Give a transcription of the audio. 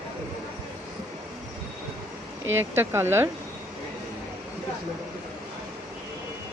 এই একটা কালার।